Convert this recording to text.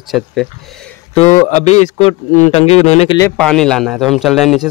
छत पे। तो अभी इसको टंकी को धोने के लिए पानी लाना है, तो हम चल रहे हैं नीचे।